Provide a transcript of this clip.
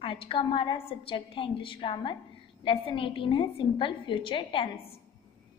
आज का हमारा सब्जेक्ट है English grammar. Lesson 18 है simple future tense.